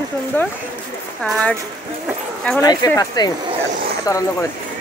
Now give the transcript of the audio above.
সুন্দর। আর এখন হচ্ছে ফার্স্ট টাইম এত আনন্দ করেছি।